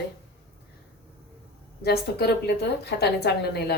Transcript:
जास्त करपले तर खाताने चांगलं नाही लागत.